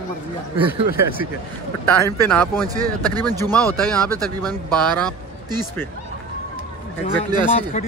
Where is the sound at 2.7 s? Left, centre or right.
Centre.